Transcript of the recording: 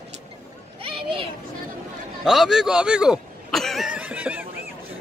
ها ميغو ميغو.